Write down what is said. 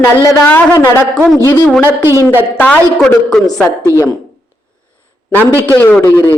நல்லதாக நடக்கும். இது உனக்கு இந்த தாய் கொடுக்கும் சத்தியம். நம்பிக்கையோடு இரு.